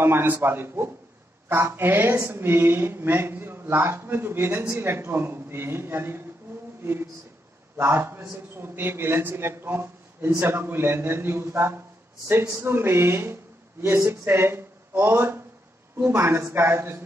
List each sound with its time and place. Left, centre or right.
0.0 s speech: right